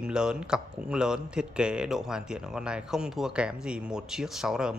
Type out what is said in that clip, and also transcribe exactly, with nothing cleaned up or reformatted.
Lớn, cọc cũng lớn, thiết kế độ hoàn thiện của con này không thua kém gì một chiếc sáu R.